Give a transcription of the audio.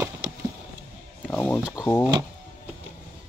That one's cool.